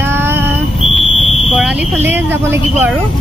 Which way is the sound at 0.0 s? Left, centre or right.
Centre.